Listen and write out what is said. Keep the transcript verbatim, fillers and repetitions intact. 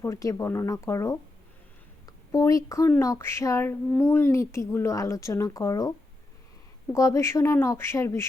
সম্পর্কে বর্ণনা করো। পরীক্ষণ নকশার মূল নীতিগুলো আলোচনা করো। গবেষণা নকশার বিষয়।